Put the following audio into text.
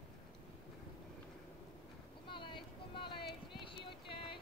Pomalej, pomalej, vnější otěž.